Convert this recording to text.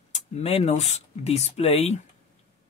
Menos display.